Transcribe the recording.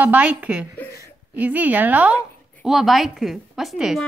Bike. Is it yellow? Or bike? What's this?